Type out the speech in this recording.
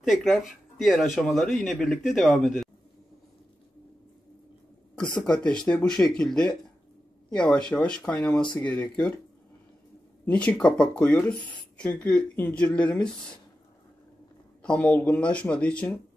Tekrar diğer aşamaları yine birlikte devam edelim. Kısık ateşte bu şekilde yavaş yavaş kaynaması gerekiyor. Niçin kapak koyuyoruz? Çünkü incirlerimiz tam olgunlaşmadığı için.